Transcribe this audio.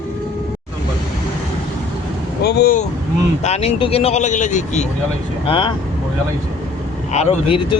অ বৌ, টাৰ্ণিংটো কেনেকুৱা লাগিলে জিকি? বঢ়িয়া লাগিছে। হা? বঢ়িয়া লাগিছে। আৰু ভিৰটো।